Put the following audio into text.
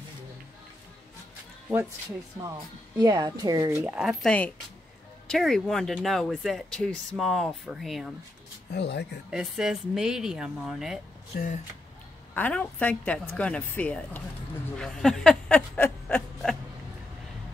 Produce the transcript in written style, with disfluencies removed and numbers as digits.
What's too small? Yeah, Terry. I think Terry wanted to know, is that too small for him? I like it. It says medium on it. Yeah. I don't think that's going to fit. I'll have to lose a lot of weight.